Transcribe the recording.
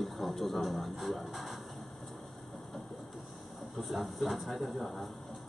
好，做这个东西。出来。不是，这个拆掉就好了。